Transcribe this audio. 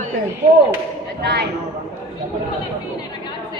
Tempo! Dai.